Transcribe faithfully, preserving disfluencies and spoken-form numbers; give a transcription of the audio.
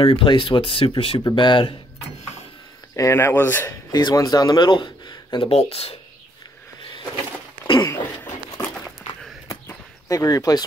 I replaced what's super, super bad. And that was these ones down the middle and the bolts. I think we replaced